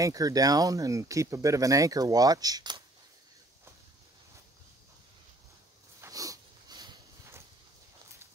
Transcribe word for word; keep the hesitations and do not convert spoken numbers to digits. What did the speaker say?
Anchor down and keep a bit of an anchor watch.